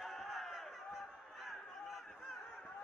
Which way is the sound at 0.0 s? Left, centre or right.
Centre.